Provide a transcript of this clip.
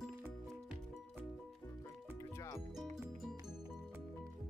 Brooklyn, good job.